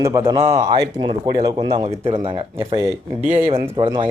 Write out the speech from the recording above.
வந்து பார்த்தோன்னா 1300 கோடி அளவுக்கு வந்து அவங்க விற்றுருந்தாங்க. எஃப்ஐஐ டிஐ வந்து தொடர்ந்து வாங்கி.